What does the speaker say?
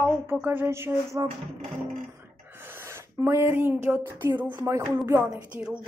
Pokażę dzisiaj wam moje ringi od tirów, moich ulubionych tirów.